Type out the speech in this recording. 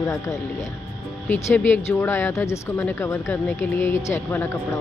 पूरा कर लिया। पीछे भी एक जोड़ आया था जिसको मैंने कवर करने के लिए ये चेक वाला कपड़ा।